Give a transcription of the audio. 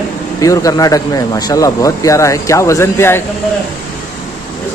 Pure Karnataka में है माशाल्लाह, बहुत प्यारा है। क्या वजन पे आए?